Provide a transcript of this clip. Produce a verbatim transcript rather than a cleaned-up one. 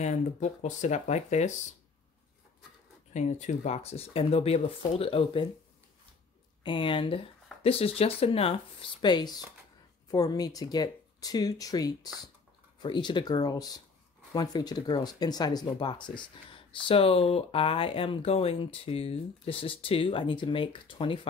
And the book will sit up like this between the two boxes, and they'll be able to fold it open. And this is just enough space for me to get two treats for each of the girls, one for each of the girls inside these little boxes. So I am going to, this is two, I need to make twenty-five.